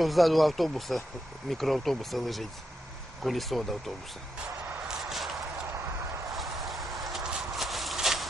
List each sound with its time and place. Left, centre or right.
0.0 s speech: centre
4.8 s a sound: centre
6.3 s horse: centre